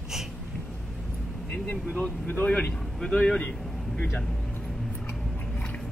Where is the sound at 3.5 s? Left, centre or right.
Centre.